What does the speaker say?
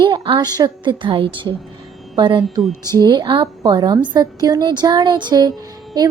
આસક્ત થાય છે, પરંતુ જે આ પરમ સત્યોને જાણે છે એ.